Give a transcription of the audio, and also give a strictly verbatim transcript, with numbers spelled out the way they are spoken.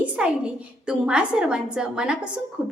सायली, तुम्हा सर्वांचं मनापासून खूप.